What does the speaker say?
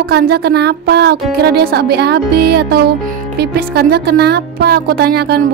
Kanza kenapa? Aku kira dia sak BAB atau pipis. Kanza kenapa? Aku tanyakan.